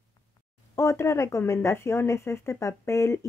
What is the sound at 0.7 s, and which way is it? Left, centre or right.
Speech, left.